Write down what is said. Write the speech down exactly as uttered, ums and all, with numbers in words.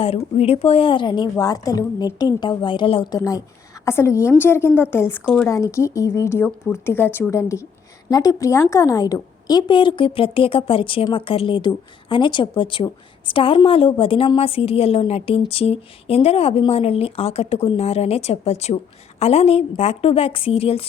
గారు విడిపోయారనే వార్తలు నెట్టింట వైరల్ అవుతున్నాయి. అసలు ఏం జరిగిందో తెలుసుకోవడానికి ఈ వీడియో పూర్తిగా చూడండి. నటి ప్రియాంక నాయుడు ఈ పేరుకి ప్రత్యేక పరిచయం అక్కర్లేదు అనే చెప్పొచ్చు. స్టార్ మాలో వదినమ్మ సీరియల్లో నటించి ఎందరో అభిమానుల్ని ఆకట్టుకున్నారు అనే చెప్పొచ్చు. అలానే back to back serials.